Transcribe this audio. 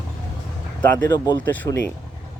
তাদেরও বলতে শুনি।